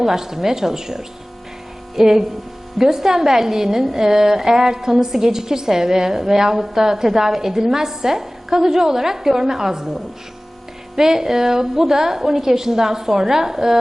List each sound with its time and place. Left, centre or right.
0.0 s a woman's voice: centre